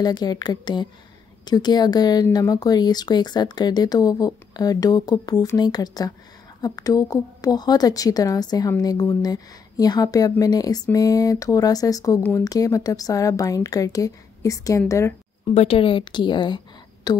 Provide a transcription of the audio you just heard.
अलग ऐड करते हैं, क्योंकि अगर नमक और यीस्ट को एक साथ कर दे तो वो डो को प्रूफ नहीं करता। अब डो को बहुत अच्छी तरह से हमने गूंदना है। यहाँ पे अब मैंने इसमें थोड़ा सा इसको गूंद के मतलब सारा बाइंड करके इसके अंदर बटर ऐड किया है। तो।